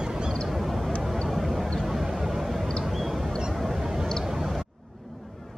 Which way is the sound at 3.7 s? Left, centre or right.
Centre.